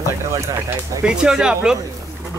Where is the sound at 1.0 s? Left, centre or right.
Centre.